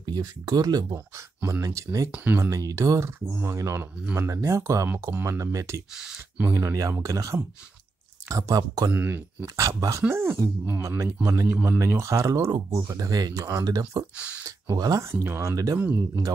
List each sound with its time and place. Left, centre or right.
0.0 s speech: right
0.9 s speech: right
2.0 s speech: centre
2.5 s speech: right
5.9 s speech: centre
6.5 s speech: right
8.9 s speech: right
9.6 s speech: right
10.0 s speech: right
14.1 s speech: centre
14.7 s speech: right
15.0 s speech: right